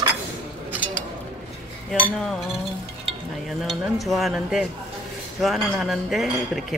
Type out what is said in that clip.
연어. 나 연어는 좋아하는 하는데 그렇게.